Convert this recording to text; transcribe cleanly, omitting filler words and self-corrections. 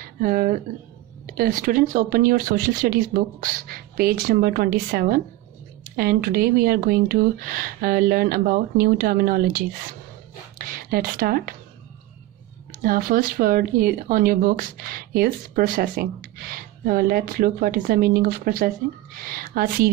Students, open your social studies books, page number 27, and today we are going to learn about new terminologies. Let's start. The first word on your books is processing. Let's look what is the meaning of processing. A series